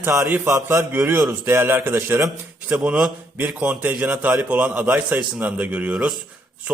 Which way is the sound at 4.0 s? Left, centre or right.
Centre.